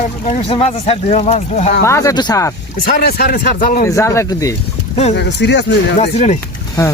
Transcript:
মাছ ছাড় দিও, মাছ। মাছ একটু ছাড়। ছাড় রে, ছাড় রে, ছাড়, জাল। জালটা একটু দে। সিরিয়াস নেই। না, সিরিয়াস নেই। হ্যাঁ।